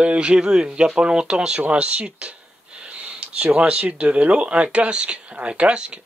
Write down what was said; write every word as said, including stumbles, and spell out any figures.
Euh, j'ai vu il n'y a pas longtemps sur un site, sur un site de vélo, un casque, un casque.